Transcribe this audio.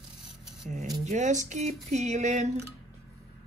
And just keep peeling.